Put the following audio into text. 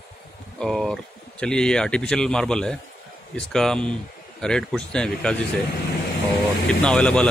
और चलिए, ये आर्टिफिशियल मार्बल है, इसका हम रेट पूछते हैं विकास जी से और कितना अवेलेबल है।